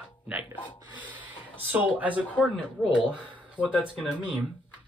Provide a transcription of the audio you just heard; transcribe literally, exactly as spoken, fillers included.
Negative. So as a coordinate rule, what that's gonna mean